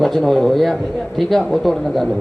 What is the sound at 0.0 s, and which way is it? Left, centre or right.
A man's voice, centre.